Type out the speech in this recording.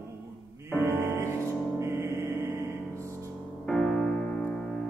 Nicht bist.